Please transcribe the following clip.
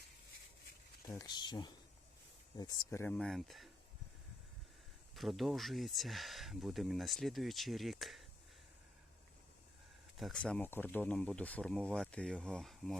Так що експеримент продовжується. Будемо і на слідуючий рік. Так само кордоном буду формувати його.